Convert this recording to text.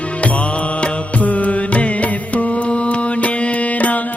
પાપ ને પુણ્યના.